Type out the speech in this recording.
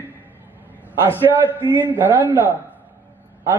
अशा तीन घरांना.